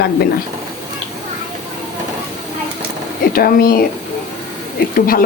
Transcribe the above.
লাগবে না। এটা আমি একটু ভালো।